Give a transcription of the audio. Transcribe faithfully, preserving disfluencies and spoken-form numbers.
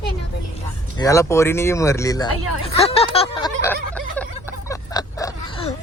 याला पोरीनी बी मरलीला.